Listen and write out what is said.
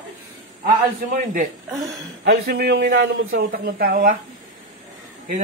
Aalisin mo, hindi. Alisin mo yung inaano mo sa utak ng tao, ha?